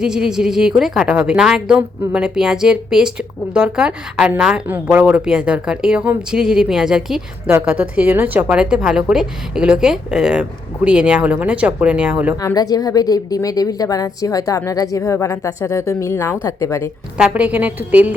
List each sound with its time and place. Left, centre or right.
0.0 s a woman's voice: centre
12.5 s speech: left
17.2 s a woman's voice: centre